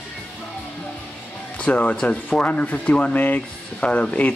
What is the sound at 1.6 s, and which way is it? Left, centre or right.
Speech, left.